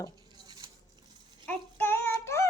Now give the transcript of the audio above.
একটাই।